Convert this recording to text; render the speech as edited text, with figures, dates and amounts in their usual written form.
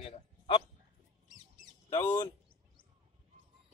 Up, down.